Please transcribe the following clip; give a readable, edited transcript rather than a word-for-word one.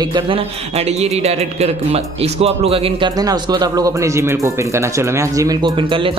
कर देना एंड ये रीडायरेक्ट कर इसको आप लोग अगेन कर देना। उसके बाद आप लोग अपने जीमेल को ओपन करना। चलो मैं यहाँ जीमेल को ओपन कर लेता।